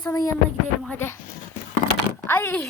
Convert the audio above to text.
Hasan'ın yanına gidelim hadi. Ay.